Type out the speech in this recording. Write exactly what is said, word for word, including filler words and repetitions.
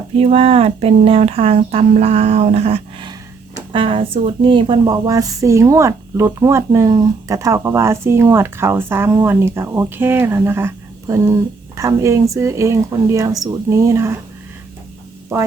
พี่วาดเป็นแนวทางตำลาวนะคะ อ่าสูตรนี้เพิ่นบอกว่าสี่งวด หลุดงวดหนึ่งก็เท่ากับว่าสี่งวดเข่าสามงวดนี่ก็โอเคแล้วนะคะ เพิ่นทำเองซื้อเองคนเดียวสูตรนี้นะคะ